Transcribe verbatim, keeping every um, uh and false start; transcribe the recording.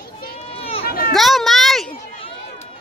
Go, Mike!